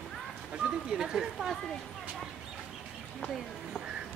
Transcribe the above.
हर्षदीप ये देखो। पास में।